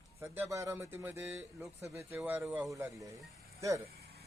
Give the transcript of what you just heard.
सध्या बारामतीमध्ये लोकसभेचे वार वाहू लागले आहे, तर.